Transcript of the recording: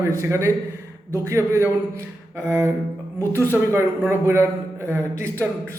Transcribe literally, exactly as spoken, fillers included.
সেখানে দক্ষিণ আফ্রিকা যেমন মুথুস্বামী করেন উননব্বই রান, ট্রিস্টান।